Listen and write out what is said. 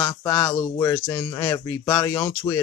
My followers and everybody on Twitter.